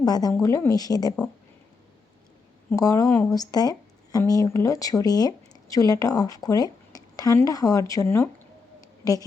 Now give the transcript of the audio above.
বাদামগুলো মিশিয়ে দেব। গরম অবস্থায় আমি এগুলো ছড়িয়ে চুলাটা অফ করে ঠান্ডা হওয়ার জন্য রেখে।